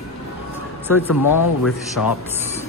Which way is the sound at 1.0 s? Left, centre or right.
Left.